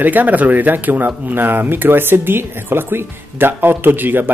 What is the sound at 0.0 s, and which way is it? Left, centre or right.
Speech, right.